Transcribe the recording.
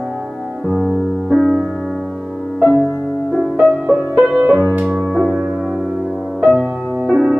(no speech)